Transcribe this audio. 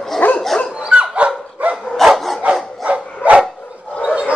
(no speech)